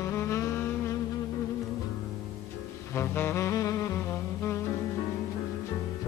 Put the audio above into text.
(no speech)